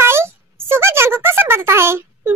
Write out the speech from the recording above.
Suba jangko ko sabad tahay.